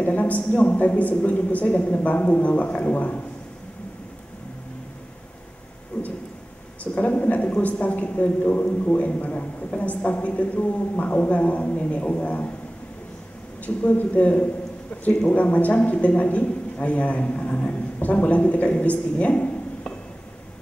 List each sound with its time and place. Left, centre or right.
0.0 s a man's voice: left
5.9 s a sound: left
6.8 s a man's voice: left
13.8 s a man's voice: left